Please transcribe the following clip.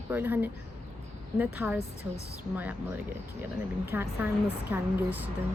Böyle hani ne tarz çalışma yapmaları gerekir ya da ne bileyim sen nasıl kendini geliştirdin?